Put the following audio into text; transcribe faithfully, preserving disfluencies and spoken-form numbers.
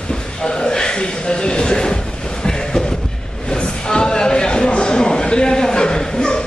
あ、スピーチ大丈夫です。あー、いや。